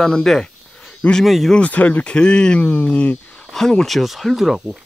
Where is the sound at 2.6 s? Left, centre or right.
Left.